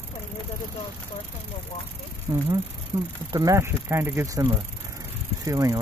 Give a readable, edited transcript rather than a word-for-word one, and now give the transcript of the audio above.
When he heard other dogs barking were walking. Mm-hmm. With the mesh, it kind of gives them a feeling.